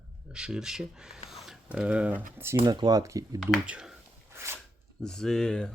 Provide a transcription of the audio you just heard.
ширші. Ці накладки йдуть з